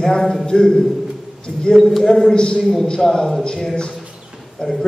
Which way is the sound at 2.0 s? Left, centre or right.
Centre.